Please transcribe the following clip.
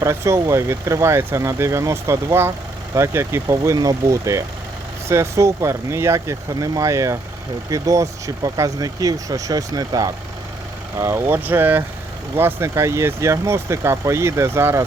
Відпрацьовує, відкривається на 92, так як і повинно бути. Все супер, ніяких немає підоз чи показників, що щось не так. Отже, власника є діагностика, поїде зараз.